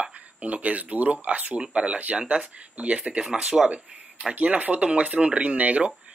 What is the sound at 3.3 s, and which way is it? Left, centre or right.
Speech, centre.